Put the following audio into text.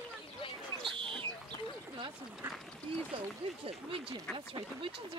That's He's a widgeon. Widgeon, that's right. The widgeons